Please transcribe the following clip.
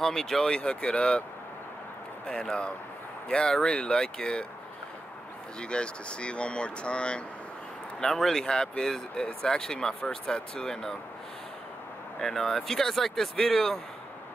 Homie Joey hooked it up, and yeah, I really like it. As you guys can see one more time. And I'm really happy. It's actually my first tattoo, and if you guys like this video,